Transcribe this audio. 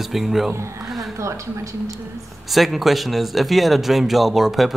Just being real. Yeah, I haven't thought too much into this. Second question is, if you had a dream job or a purpose